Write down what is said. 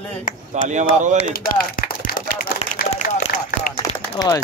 تالیاں مارو بھائی۔ آہندا غریب لے جا، گھاٹا نہیں۔ واہ۔